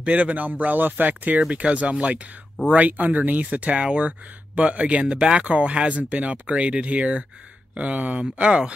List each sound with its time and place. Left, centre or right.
0.0 s speech: right
1.5 s speech: right